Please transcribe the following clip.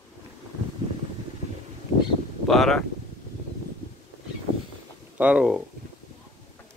Para. Parou.